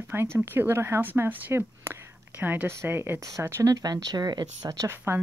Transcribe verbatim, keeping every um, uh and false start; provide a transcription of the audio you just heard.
Find some cute little house masks too. Can I just say it's such an adventure. It's such a fun